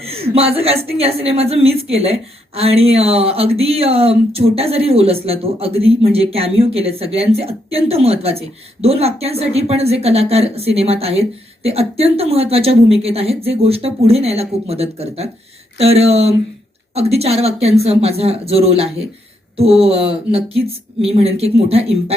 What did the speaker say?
माझं कास्टिंग या सिनेमाचं मीच केलंय आणि अगदी छोटा जरी रोल असला तो, अगदी म्हणजे कॅमिओ केले सगळ्यांचे अत्यंत महत्वाचे, दोन वाक्यांसाठी पण जे कलाकार सिनेमात आहेत ते अत्यंत महत्वाच्या भूमिकेत आहेत, जे गोष्ट पुढे न्यायला खूप मदत करतात. तर अगदी चार वाक्यांचा माझा जो रोल आहे तो नक्कीच मी म्हणेन की एक मोठा इम्पॅक्ट.